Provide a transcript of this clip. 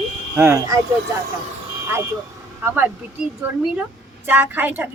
হ্যাঁ। আজও চা খাই, আজও আমার বিটি জন্মিল চা খাই থাকি।